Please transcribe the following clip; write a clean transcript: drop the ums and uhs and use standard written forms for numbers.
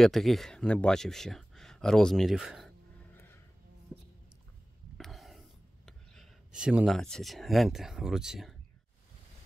Я таких не бачив ще розмірів. 17. Гляньте в руці.